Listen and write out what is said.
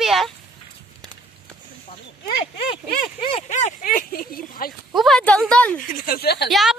भी है। वो भाई दलदल। यहाँ।